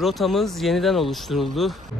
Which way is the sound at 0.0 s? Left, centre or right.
Centre.